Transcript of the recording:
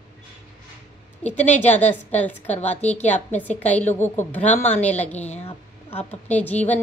इतने ज़्यादा स्पेल्स करवाती है कि आप में से कई लोगों को भ्रम आने लगे हैं। आप अपने जीवन।